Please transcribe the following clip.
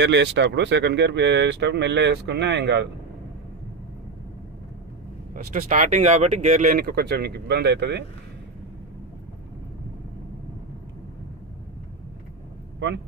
గేర్లు వేసేటప్పుడు second gear వేసేటప్పుడు మెల్లగా వేసుకున్నా ఏం కాదు. ఫస్ట్ స్టార్టింగ్ కాబట్టి గేర్ లేనికి కొంచెం నీకు ఇబ్బంది అవుతుంది. పోనీ.